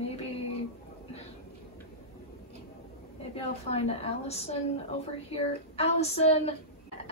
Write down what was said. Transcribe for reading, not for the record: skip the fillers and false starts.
Maybe I'll find Allison over here. Allison!